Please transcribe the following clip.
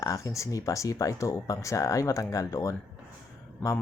Akin sinipa-sipa ito upang siya ay matanggal doon.